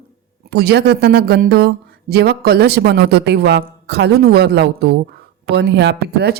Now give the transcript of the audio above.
पूजा करताना गंध जेव्हा कलश बनवतो तेव्हा खालून वर लावतो, पण ह्या पितळाच्या.